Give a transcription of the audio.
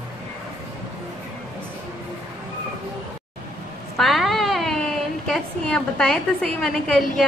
Smile कैसी हैं बताएं तो सही, मैंने कर लिया।